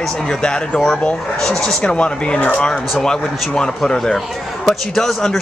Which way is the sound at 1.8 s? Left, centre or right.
Left.